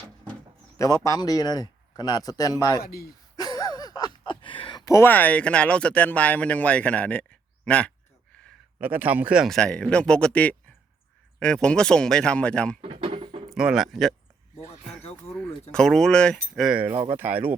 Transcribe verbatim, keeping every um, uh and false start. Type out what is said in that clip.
แต่ว่าปั๊มดีนะนี่ขนาด standby ว่าดี เพราะว่าไอ้ขนาดเรา standby มันยังไวขนาดนี้นะ แล้วก็ทำเครื่องใส่เรื่องปกติ เออผมก็ส่งไปทำประจำนู่นแหละ บอกอาการเขาเขารู้เลยจัง เขารู้เลย เออ เราก็ถ่ายรูป